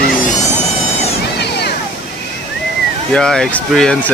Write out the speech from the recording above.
क्या एक्सपीरियंस।